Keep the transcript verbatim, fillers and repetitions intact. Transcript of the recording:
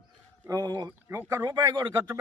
ఒక్క రూపాయి కూడా ఖర్చు.